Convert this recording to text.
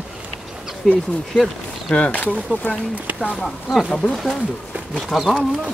Fez um cheiro, perguntou pra mim se tava. Ah, tá brotando. Dos cavalos lá.